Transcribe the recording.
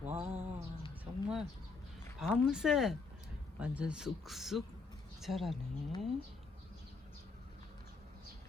와, 정말 밤새 완전 쑥쑥 자라네.